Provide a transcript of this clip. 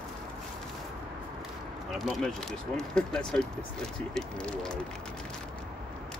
And I've not measured this one. Let's hope it's 38mm wide.